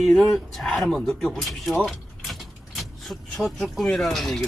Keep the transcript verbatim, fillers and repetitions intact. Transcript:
잘 한번 느껴보십시오. 수초 쭈꾸미라는 얘기.